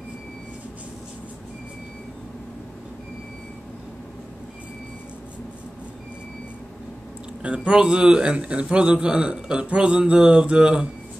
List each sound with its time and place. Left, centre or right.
7.4 s a man's voice: right